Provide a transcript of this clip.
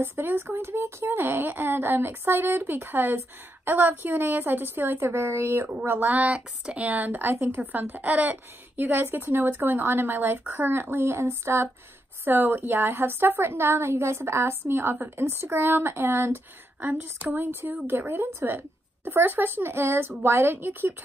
This video is going to be a Q&A, and I'm excited because I love Q&As. I just feel like they're very relaxed and I think they're fun to edit. You guys get to know what's going on in my life currently and stuff. So yeah, I have stuff written down that you guys have asked me off of Instagram, and I'm just going to get right into it. The first question is, why didn't you keep